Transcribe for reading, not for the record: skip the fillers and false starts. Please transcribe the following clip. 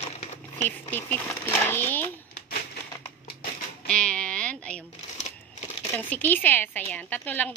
50-50. And, ayun. Itong si Kisses, ayan. Tatlo lang.